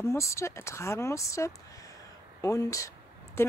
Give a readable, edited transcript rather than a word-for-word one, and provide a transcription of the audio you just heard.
Musste, ertragen musste und dem